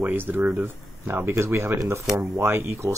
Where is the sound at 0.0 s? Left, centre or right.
Right.